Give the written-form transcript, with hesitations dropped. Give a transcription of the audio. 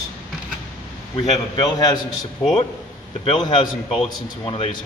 We have a bellhousing support. The bellhousing bolts into one of these